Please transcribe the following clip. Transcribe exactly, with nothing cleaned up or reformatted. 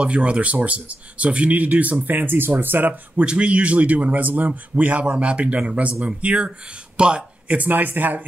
Of your other sources. So if you need to do some fancy sort of setup, which we usually do in Resolume, we have our mapping done in Resolume here, but it's nice to have